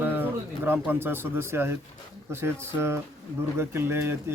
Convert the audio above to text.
ग्रामपंचायत सदस्य आहेत, तसेच दुर्ग किल्ले.